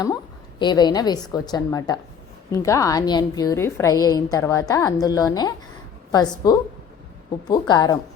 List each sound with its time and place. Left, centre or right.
0.6 s a woman's voice: centre
7.7 s a woman's voice: centre